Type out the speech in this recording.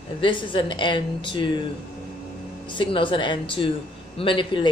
This is an end to, signals an end to manipulation.